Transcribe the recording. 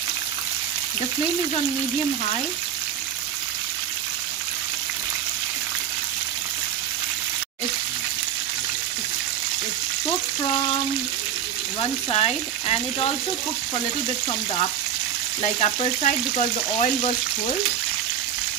The flame is on medium high. It's cooked from one side, and it also cooked for a little bit from the upper side because the oil was full.